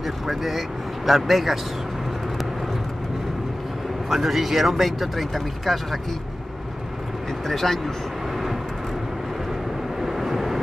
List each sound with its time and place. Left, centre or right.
0.0 s speech: centre
4.1 s speech: centre
7.4 s speech: centre
10.0 s vehicle: centre